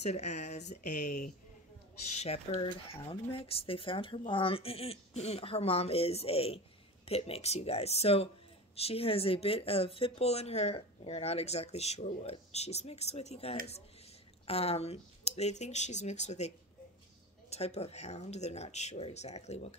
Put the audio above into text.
As a shepherd hound mix. They found her mom. Her mom is a pit mix, you guys. So she has a bit of pit bull in her. We're not exactly sure what she's mixed with, you guys. They think she's mixed with a type of hound. They're not sure exactly what.